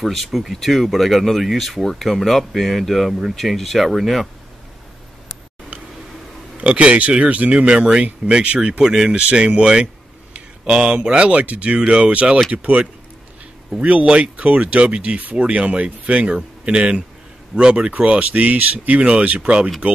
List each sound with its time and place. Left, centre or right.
0.0 s speech: centre
6.6 s speech: right
14.0 s speech: right
17.9 s speech: right